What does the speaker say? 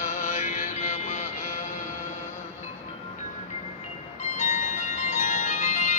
नमः।